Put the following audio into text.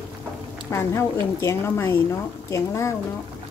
บ้านเฮาเอิ้นแกงหน่อไม้เนาะ แกงลาวเนาะ